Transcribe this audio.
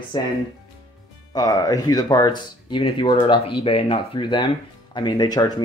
Send you the parts, even if you order it off eBay and not through them. I mean, they charged me.